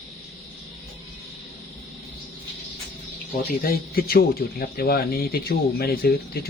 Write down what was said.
ปกติได้ทิชชู่จุดนะครับแต่ว่านี้ทิชชู่ไม่ได้ซื้อทิช